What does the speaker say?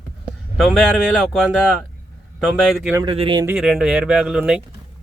96,195 kilometre తిరిగింది. రెండు air బ్యాగులు ఉన్నాయి.